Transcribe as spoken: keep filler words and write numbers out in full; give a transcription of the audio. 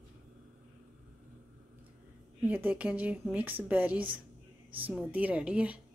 ये देखें जी, mix berries smoothie ready है।